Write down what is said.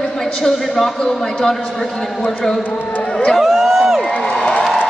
With my children, Rocco, my daughter's working in wardrobe down somewhere.